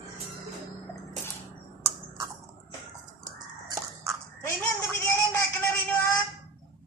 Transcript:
റീനു എന്ത് ബിരിയാണി ഉണ്ടാക്കണ റീനു?